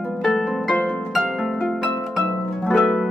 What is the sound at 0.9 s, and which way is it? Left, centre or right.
Harp, centre.